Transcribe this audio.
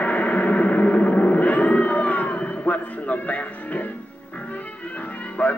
What's in the basket?